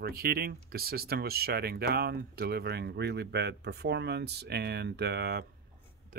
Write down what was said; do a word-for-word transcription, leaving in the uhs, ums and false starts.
Overheating. The system was shutting down, delivering really bad performance, and uh,